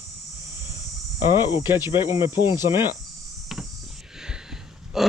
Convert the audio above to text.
All right, we'll catch you back when we're pulling some out.